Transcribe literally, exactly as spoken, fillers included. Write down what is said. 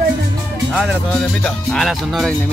Ah, de la Sonora Dinamita. Ah, la Sonora Dinamita.